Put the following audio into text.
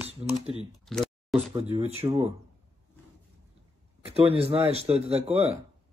Внутри. Да господи, вы чего? Кто не знает, что это такое?